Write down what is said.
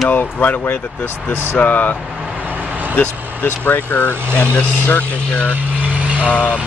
Know right away that this breaker and this circuit here.